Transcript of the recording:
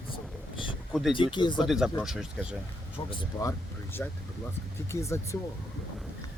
Солодші. Куди, Тільки куди запрошуєш, скажи? Фокс Парк, приїжджайте, будь ласка, тільки за цього.